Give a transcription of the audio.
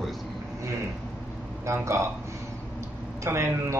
ですね。うん。なんか去年の。